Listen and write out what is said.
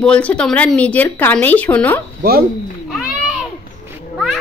বলছে, তোমরা নিজের কানেই শোনো। বল।